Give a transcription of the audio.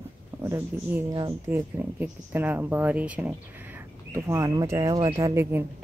और अभी ये आप देख रहे हैं कि कितना बारिश ने तूफ़ान मचाया हुआ था, लेकिन।